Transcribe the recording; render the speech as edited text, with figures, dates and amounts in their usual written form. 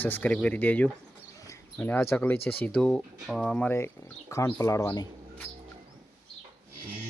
Subscribe કરી દેજો. અને આ ચકલી છે સીધું અમારે ખાંડ પલાળવાની.